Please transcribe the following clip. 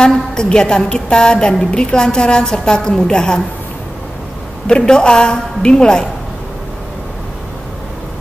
Kegiatan kita dan diberi kelancaran serta kemudahan. Berdoa dimulai.